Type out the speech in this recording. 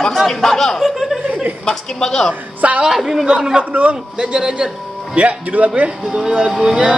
Buckskin Bagal. Buckskin Bagal. Salah, ini nebak-nebak doang. Danger Ranger. Ya, judul lagunya? Judul lagunya.